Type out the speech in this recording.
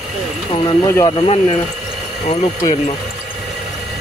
ห้องนั้นบ่หยอดน้ำมันเลยนะ อ๋อ ลูกปืนบ่